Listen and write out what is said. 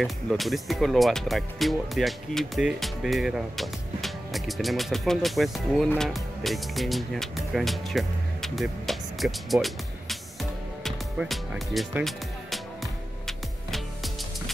Es lo turístico, lo atractivo de aquí de Verapaz. Aquí tenemos al fondo pues una pequeña cancha de básquetbol. Pues aquí están.